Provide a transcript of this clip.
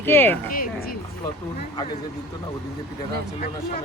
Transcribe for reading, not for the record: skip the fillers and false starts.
কে? আফলাতুন আগে যে দিত না, ওদিন যে পিঠাটা ছিল না।